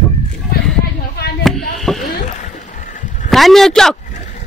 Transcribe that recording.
Ka ne cɔk.